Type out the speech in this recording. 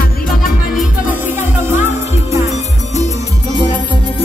Arriba las manitos, las chicas románticas. Los corazones.